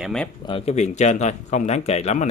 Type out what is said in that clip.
Mép ở cái viền trên thôi, không đáng kể lắm anh.